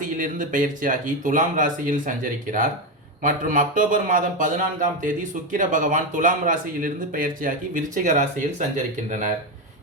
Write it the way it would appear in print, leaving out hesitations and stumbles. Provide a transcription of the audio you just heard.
ராசியிலிருந்து பெயர்ச்சியாகி துலாம் ராசியில் சஞ்சரிக்கிறார். மற்றும் அக்டோபர் மாதம் 14ஆம் தேதி சுக்கிர பகவான் துலாம் ராசியிலிருந்து பெயர்ச்சியாகி விருச்சிக ராசியில் சஞ்சரிக்கின்றனர்.